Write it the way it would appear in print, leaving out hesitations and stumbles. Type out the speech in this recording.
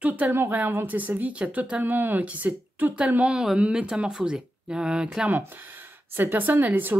totalement réinventé sa vie, qui s'est totalement métamorphosée, clairement. Cette personne, elle est sur